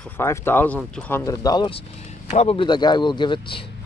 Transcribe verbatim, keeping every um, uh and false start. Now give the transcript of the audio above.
For five thousand two hundred dollars, probably the guy will give it.